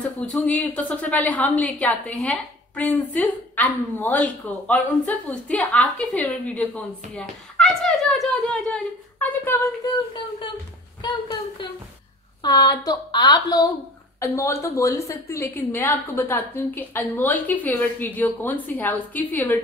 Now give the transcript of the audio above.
से पूछूंगी। तो सबसे पहले हम लेके आते हैं प्रिंसेस अनमोल को और उनसे पूछती है आपकी फेवरेट वीडियो कौन सी है। आजो आजो आजो आजो आजो आजो आजो, कम कम कम कम कम कम कम। हाँ, तो आप लोग अनमोल तो बोल नहीं सकती, लेकिन मैं आपको बताती हूँ कि अनमोल की फेवरेट वीडियो कौन सी है। उसकी फेवरेट।